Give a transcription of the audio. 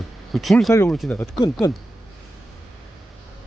그 줄 살려고 그랬지, 내가. 끈, 끈.